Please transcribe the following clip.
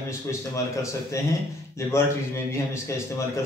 हम इसको इस्तेमाल कर सकते हैं, लेबॉरेटरीज में भी हम इसका इस्तेमाल कर।